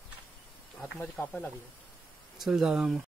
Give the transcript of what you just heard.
हात माझे कापायला लागले. चल जाऊया मग.